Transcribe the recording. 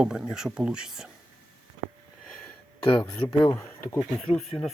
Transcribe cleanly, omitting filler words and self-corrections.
Якщо вийде. Так, зробив таку конструкцію на.